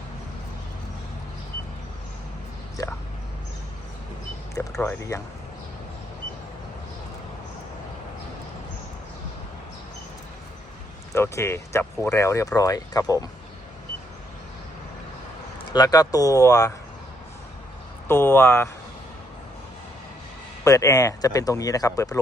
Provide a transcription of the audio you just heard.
เดี๋ยว เรียบร้อยหรือยัง โอเค จับคู่แล้วเรียบร้อยครับผม แล้วก็ตัว เปิดแอร์จะเป็นตรงนี้นะครับ เปิดพัดลม